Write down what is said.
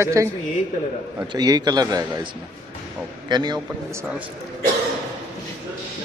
चाहिए, यही कलर आता है। अच्छा, यही कलर रहेगा इसमें। Can you open this also?